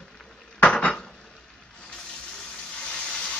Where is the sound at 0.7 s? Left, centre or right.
Centre.